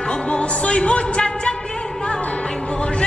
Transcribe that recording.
Como soy muchacha tierna, vengo.